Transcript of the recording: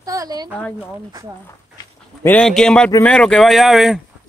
Ay, no, mucha. Miren quién va el primero que va ya, ve.